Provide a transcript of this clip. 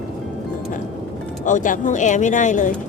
นะคะออกจากห้องแอร์ไม่ได้เลย